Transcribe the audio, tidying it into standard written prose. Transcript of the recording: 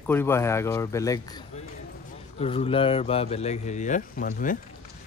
কৰিব আহে আগৰ বেলেগ ৰুলাৰ বা বেলেগ হেৰিয়াৰ মানুহে।